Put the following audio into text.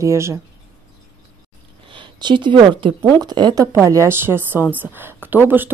реже. Четвертый пункт – это палящее солнце. Кто бы что